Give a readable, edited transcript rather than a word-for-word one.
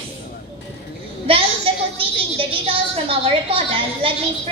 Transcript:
Well, before seeking the details from our reporters, let me